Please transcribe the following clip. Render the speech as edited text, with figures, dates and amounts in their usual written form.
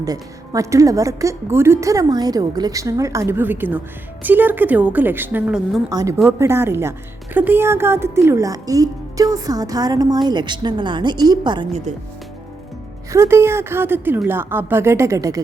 മറ്റുള്ളവർക്ക് ഗുരുതരമായ രോഗലക്ഷണങ്ങൾ അനുഭവിക്കുന്നു. ചിലർക്ക് രോഗലക്ഷണങ്ങളൊന്നും അനുഭവപ്പെടാറില്ല. ഹൃദയാഘാതത്തിലുള്ള ഏറ്റവും സാധാരണമായ ലക്ഷണങ്ങളാണ് ഈ പറഞ്ഞത്. ഹൃദയാഘാതത്തിനുള്ള അപകട ഘടകങ്ങൾ.